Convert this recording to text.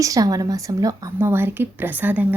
శ్రావణ మాసంలో అమ్మవారికి ప్రసాదంగా.